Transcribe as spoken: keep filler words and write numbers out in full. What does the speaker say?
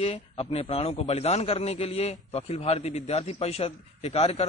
अपने प्राणों को बलिदान करने के लिए। तो अखिल भारतीय विद्यार्थी परिषद के कार्यकर्ता।